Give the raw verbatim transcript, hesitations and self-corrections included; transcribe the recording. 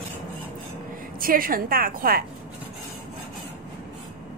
切成大块。